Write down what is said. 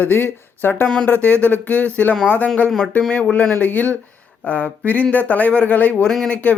சட்டமன்ற தேர்தலுக்கு சில மாதங்கள் மட்டுமே உள்ள நிலையில் பிரிந்த தலைவர்களை ஒருங்கிணைக்க.